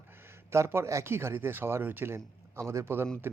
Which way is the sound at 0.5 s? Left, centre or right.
Right.